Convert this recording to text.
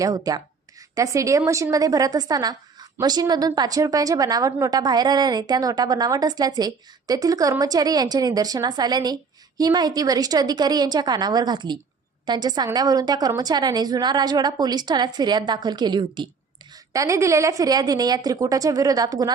होत्या. त्या CDM मशीनमध्ये भरत असताना मशीनमधून 500 रुपयांच्या बनावट नोटा बाहेर आल्याने त्या नोटा बनावट असल्याचे तेथील कर्मचारी यांच्या निदर्शनास आल्याने ही माहिती वरिष्ठ अधिकारी यांच्या कानावर घातली. त्यांच्या सांगण्यावरून त्या कर्मचाऱ्याने जुना राजवाडा पोलीस ठाण्यात फिर्याद दाखल केली होती. त्यांनी दिलेल्या फिर्यादीने या त्रिकुटाच्या विरोधात गुन्हा.